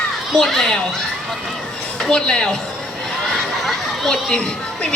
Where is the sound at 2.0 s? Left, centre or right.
Centre.